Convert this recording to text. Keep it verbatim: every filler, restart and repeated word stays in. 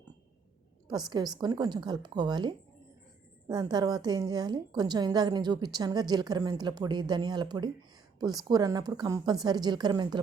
పసుపు వేసుకొని కొంచెం కలుపుకోవాలి. దాని తర్వాత ఏం చేయాలి, కొంచెం ఇందాక నేను చూపించానుగా జీలకర్ర మెంతుల పొడి, ధనియాల పొడి. పులుసు కూర అన్నప్పుడు కంపల్సరీ జీలకర్ర మెంతుల.